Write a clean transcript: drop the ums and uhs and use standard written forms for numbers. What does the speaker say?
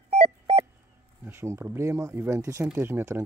Nessun problema, i 20 centesimi a 30.